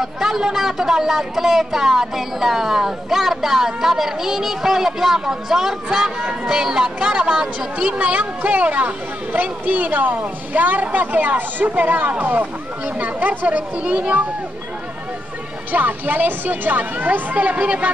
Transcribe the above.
Tallonato dall'atleta del Garda Tavernini, poi abbiamo Zorza del Caravaggio Team e ancora Trentino Garda che ha superato in terzo rettilineo Giachi, Alessio Giachi. Queste le prime